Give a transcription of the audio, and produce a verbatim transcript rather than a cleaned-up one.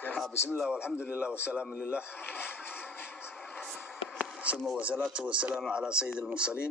Bismi llah walxamdu lilah wasalaamu lilah, uma wasalaatu wasalaamu calaa sayidi almursaliin.